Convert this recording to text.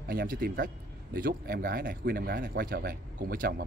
Anh em sẽ tìm cách để giúp em gái này, khuyên em gái này quay trở về cùng với chồng và.